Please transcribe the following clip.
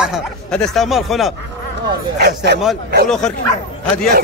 هذا c'est un mâle خونا، c'est un mâle. والآخر هذه.